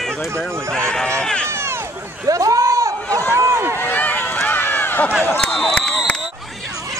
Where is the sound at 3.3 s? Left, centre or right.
Right.